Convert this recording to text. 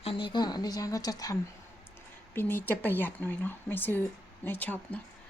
อันนี้ก็ดิฉันก็จะทำ ปีนี้จะประหยัดหน่อยเนาะไม่ซื้อในช็อปเนาะ